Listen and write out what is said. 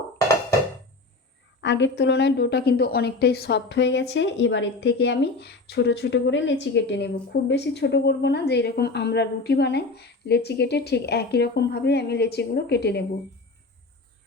আগের তুলনায় ডোটা কিন্তু অনেকটাই সফট হয়ে গেছে। এবার এর থেকে আমি ছোট ছোট করে লেচি কেটে নেব। খুব বেশি ছোট করব না, যেরকম আমরা রুটি বানাই লেচি কেটে ঠিক একই রকমভাবে আমি লেচিগুলো কেটে নেব।